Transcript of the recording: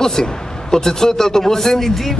פוצצו את האוטובוסים.